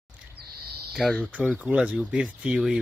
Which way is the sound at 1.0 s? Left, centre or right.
Centre.